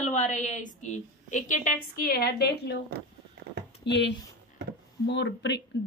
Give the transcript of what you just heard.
सलवार है इसकी, एक के टैक्स की है, देख लो। ये मोर।